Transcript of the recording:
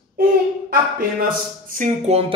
Um apenas se encontra.